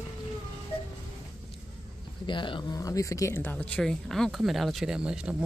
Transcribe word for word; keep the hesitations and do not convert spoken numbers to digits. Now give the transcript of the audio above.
We got, um, I be forgetting Dollar Tree. I don't come at Dollar Tree that much no more.